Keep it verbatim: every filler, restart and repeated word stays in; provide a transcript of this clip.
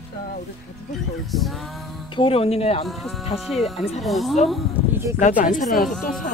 우리 다 죽었어. 겨울에 언니네 안 폈, 다시 안 살아났어? 나도 안 살아나서 또 살아.